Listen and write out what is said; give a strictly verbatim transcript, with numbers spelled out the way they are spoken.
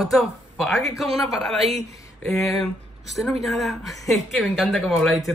What the fuck, es como una parada ahí. Eh, usted no vi nada. Es que me encanta cómo habláis, tío.